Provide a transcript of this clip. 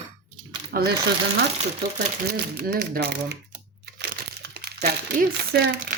Але що занадто, то не здраво. Так, і все.